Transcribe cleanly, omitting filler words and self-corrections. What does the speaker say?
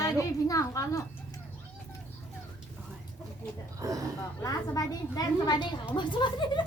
บายดีพี่น้องก่อนเนาะ บอกลาสบายดีแดนสบายดีเขาบอกสบายดี.